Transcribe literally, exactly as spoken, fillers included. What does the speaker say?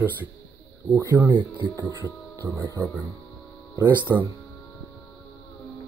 Si úchylný, ty kokšo, to nechápem. Prestan.